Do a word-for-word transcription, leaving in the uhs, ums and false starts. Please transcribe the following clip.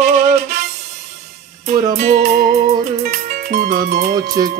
Por amor, una noche.